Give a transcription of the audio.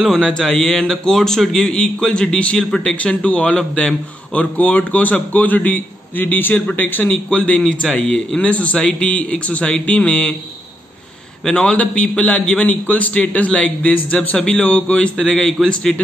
होना चाहिए। And the court should give equal judicial protection to all of them, और court को सबको judicial protection equal देनी चाहिए। इन ए सोसाइटी, एक सोसाइटी में, when all the people are given equal status like this, जब सभी लोगों को इस तरह का इक्वल स्टेटस।